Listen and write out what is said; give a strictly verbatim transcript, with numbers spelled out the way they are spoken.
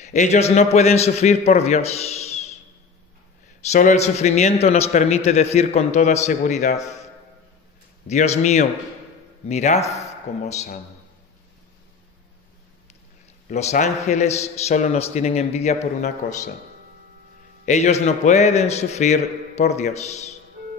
Ellos no pueden sufrir por Dios. Solo el sufrimiento nos permite decir con toda seguridad: Dios mío, mirad cómo os amo. Los ángeles solo nos tienen envidia por una cosa. Ellos no pueden sufrir por Dios.